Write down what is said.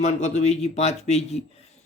মান কত পেয়েছি? 5 পেয়েছি।